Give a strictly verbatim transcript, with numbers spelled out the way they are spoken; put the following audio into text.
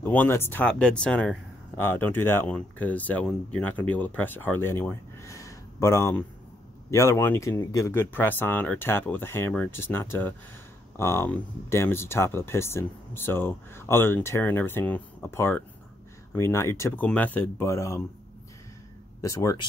The one that's top dead center, uh, don't do that one, 'cause that one you're not gonna be able to press it hardly anyway. But um, the other one you can give a good press on or tap it with a hammer, just not to um, damage the top of the piston. So other than tearing everything apart, I mean, not your typical method, but um, this works.